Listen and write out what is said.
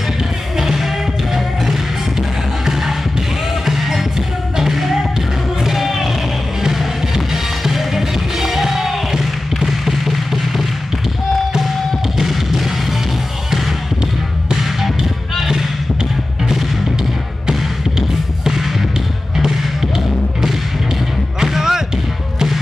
Komm da rein!